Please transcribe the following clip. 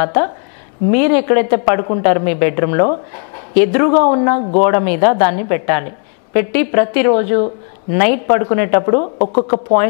తర్వాత మీరు ఎక్కడైతే పడుకుంటారో మీ బెడ్రూమ్లో ఎదురుగా ఉన్న గోడ మీద దాన్ని పెట్టాలి. పెట్టి ప్రతిరోజు నైట్ పడుకునేటప్పుడు ఒక్కొక్క పాయింట్.